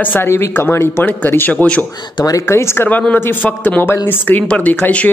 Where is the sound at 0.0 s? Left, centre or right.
Left.